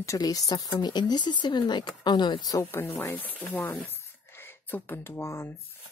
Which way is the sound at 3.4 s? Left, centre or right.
Left.